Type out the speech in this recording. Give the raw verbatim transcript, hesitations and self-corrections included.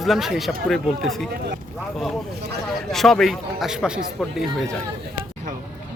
বুঝলাম সেই হিসাব করে বলতেছি। তো সব এই আশপাশে স্পট দিয়ে হয়ে যায়।